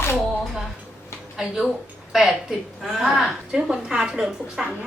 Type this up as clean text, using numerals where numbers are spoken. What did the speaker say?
โอค่ะ อายุ85 ชื่อมนทาเฉลิมสุขสันต์.